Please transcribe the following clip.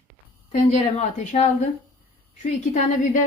Tenceremi ateşe aldım. Şu iki tane biber.